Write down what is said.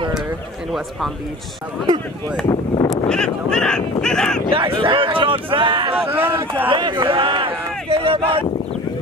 In West Palm Beach. Good job, Zach!